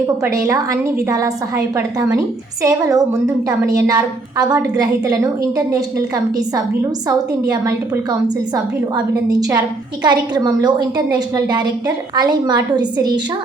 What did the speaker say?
ఉపయోగపడేలా అన్ని విధాలా సహాయపడతామని, సేవలో ముందుంటామని అన్నారు. అవార్డు గ్రహీతలను ఇంటర్నేషనల్ కమిటీ సభ్యులు, south India multiple council సభ్యులు అభినందించారు. ఈ కార్యక్రమంలో ఇంటర్నేషనల్ డైరెక్టర్ అలై మాటూరి శిరీష,